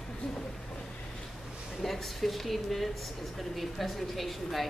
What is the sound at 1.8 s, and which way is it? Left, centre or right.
A woman's voice, centre.